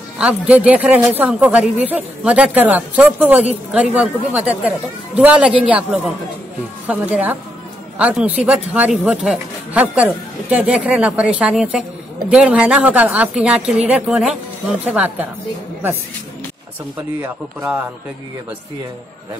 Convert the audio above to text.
आप जो देख रहे हैं सो हमको गरीबी से मदद करो, आप सबको वही गरीबों को भी मदद करो तो दुआ लगेंगे आप लोगों को, समझ रहे आप। और मुसीबत हमारी बहुत है, हेल्प करो। इतने देख रहे ना परेशानी से 1.5 महीना होगा। आपके यहाँ के लीडर कौन है, उनसे बात करो बस। असम्पली याकूबपुरा हल्के की ये बस्ती है।